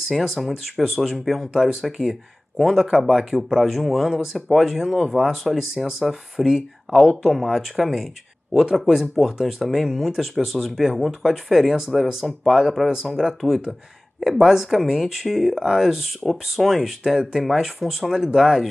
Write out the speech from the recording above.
Licença, muitas pessoas me perguntaram isso aqui. Quando acabar aqui o prazo de um ano, você pode renovar sua licença free automaticamente. Outra coisa importante também, muitas pessoas me perguntam qual a diferença da versão paga para a versão gratuita. É basicamente as opções, tem mais funcionalidades.